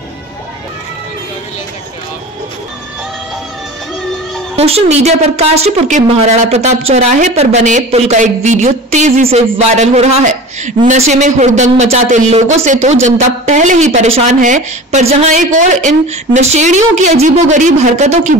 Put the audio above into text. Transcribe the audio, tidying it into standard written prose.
Social media पर काशीपुर के महाराणा प्रताप चौराहे पर बने पुल का एक वीडियो तेजी से वायरल हो रहा है। नशे में हुड़दंग मचाते लोगों से तो जनता पहले ही परेशान है, पर जहां एक ओर इन नशेड़ियों की अजीबोगरीब हरकतों की।